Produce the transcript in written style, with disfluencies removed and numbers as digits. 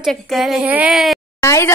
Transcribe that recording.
चक्कर है। गाइस।